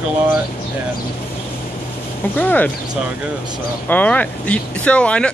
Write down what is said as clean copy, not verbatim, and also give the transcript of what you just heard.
A lot, and Well, good. That's how it goes. So. All right. So I know.